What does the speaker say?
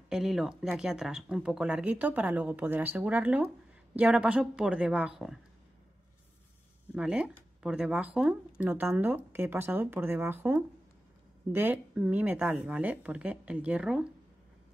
El hilo de aquí atrás un poco larguito para luego poder asegurarlo y ahora paso por debajo, ¿vale? Por debajo, notando que he pasado por debajo de mi metal, ¿vale? Porque el hierro